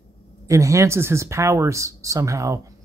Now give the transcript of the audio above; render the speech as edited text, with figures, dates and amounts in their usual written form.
enhances his powers somehow.